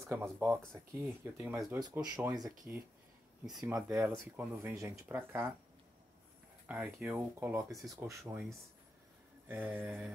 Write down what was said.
Camas box aqui, eu tenho mais dois colchões aqui em cima delas, que quando vem gente pra cá, aí eu coloco esses colchões.